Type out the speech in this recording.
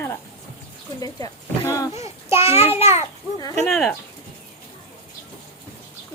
Tak? Kunda cak. Ha. Kenal tak?